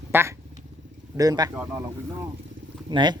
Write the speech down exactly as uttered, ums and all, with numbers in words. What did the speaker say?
ไป เดินไป จอดนอนลงวินอก ไหน